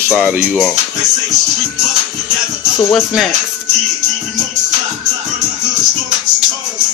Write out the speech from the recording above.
Side are you on? So what's next?